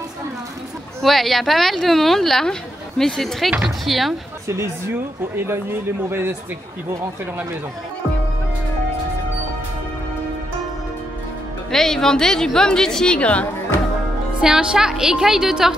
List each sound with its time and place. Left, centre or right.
1.0 s a woman's voice: centre
6.0 s speech: right
11.7 s a woman's voice: centre
14.4 s a woman's voice: centre